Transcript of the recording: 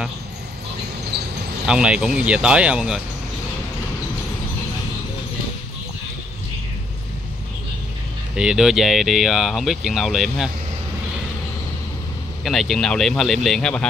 Ông này cũng về tới ha mọi người. Thì đưa về thì không biết chừng nào liệm ha. Cái này chừng nào liệm hay liệm liền hả bà?